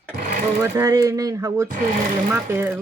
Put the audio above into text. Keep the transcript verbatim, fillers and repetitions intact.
બહુ વધારે નહીં, ઓછું નહીં, એટલે માપે.